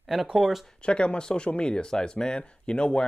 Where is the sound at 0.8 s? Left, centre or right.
Left.